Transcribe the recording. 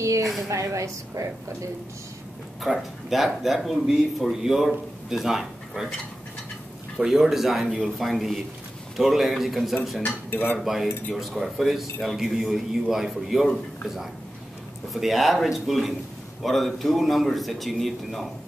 Divided by square footage. Correct. That will be for your design, correct? For your design, you will find the total energy consumption divided by your square footage. That will give you a EUI for your design. But for the average building, what are the two numbers that you need to know?